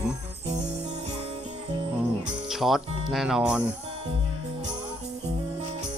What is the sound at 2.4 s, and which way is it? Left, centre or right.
Music, centre.